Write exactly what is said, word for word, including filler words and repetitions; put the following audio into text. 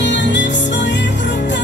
Мене в своїх руках.